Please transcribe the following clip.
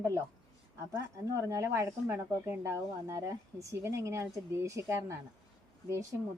ഉണ്ടല്ലോ. അപ്പം എന്ന് പറഞ്ഞാൽ വഴക്കും പിണക്കമൊക്കെ ഉണ്ടാവും. അന്നേരം ഈ ശിവൻ എങ്ങനെയാണെന്ന് വെച്ചാൽ ദേഷ്യക്കാരനാണ്. ദേഷ്യം.